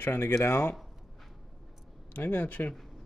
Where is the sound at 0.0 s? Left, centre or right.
Left.